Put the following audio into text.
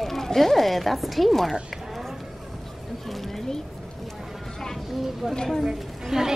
Good, that's teamwork. Okay, ready?